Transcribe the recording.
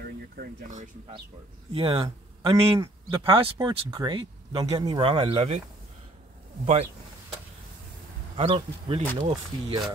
In your current generation passport. Yeah. I mean, the passport's great. Don't get me wrong, I love it. But I don't really know if the